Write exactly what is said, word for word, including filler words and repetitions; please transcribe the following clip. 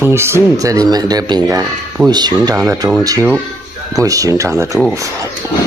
封信在里面，这饼干不寻常的中秋，不寻常的祝福。